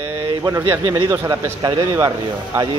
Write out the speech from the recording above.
Buenos días, bienvenidos a la pescadería de mi barrio. Allí